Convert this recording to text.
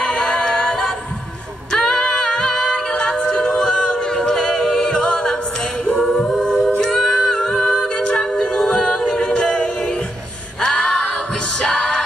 I get lost in the world every day. All I'm saying, you get trapped in the world every day. I wish I.